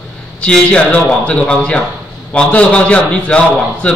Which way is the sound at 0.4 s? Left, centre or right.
Centre.